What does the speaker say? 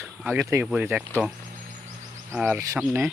আগে থেকে পরিত্যক্ত। আর সামনে।